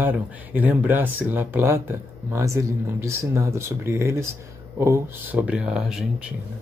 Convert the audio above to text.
E lembrasse La Plata, mas ele não disse nada sobre eles ou sobre a Argentina.